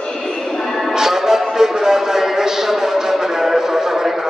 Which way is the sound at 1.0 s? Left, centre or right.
Centre.